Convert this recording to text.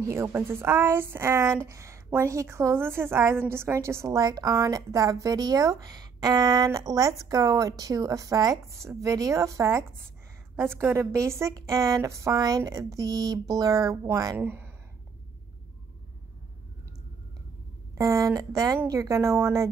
He opens his eyes, and when he closes his eyes, I'm just going to select on that video, and let's go to effects, video effects. Let's go to basic and find the blur one. And then you're going to want to